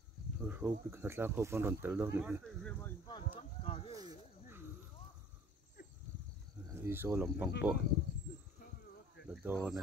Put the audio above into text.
Ropik hnatlang ho pawn rawn tel dawn anih hi. Aizawl lampang pawh la dawn e.